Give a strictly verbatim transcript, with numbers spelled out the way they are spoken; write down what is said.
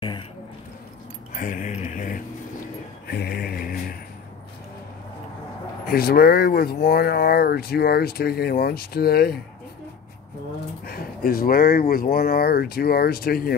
Is Larry with one R or two R's taking lunch today? Is Larry with one R or two R's taking